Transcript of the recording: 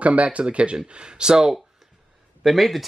Come back to the kitchen. So they made the